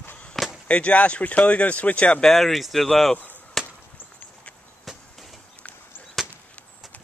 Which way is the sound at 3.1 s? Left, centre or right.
Left.